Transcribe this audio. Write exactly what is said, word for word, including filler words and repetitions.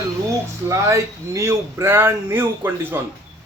Looks like new, brand new condition.